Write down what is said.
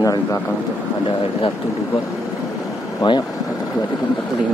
Di belakang tuh ada 1, 2, banyak, 1, 2, 3, 4, 5.